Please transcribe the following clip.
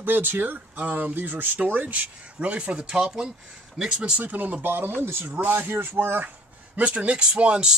Beds here. These are storage, really, for the top one. Nick's been sleeping on the bottom one. This is right here's where Mr. Nick Swan.